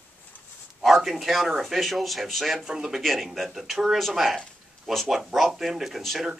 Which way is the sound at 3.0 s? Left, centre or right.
Centre.